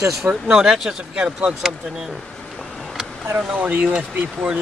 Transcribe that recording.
Just for, no, that's just if you got to plug something in. I don't know where the USB port